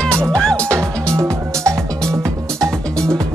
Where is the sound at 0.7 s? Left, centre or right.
Right.